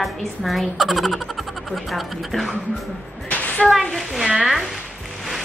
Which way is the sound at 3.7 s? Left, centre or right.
Centre.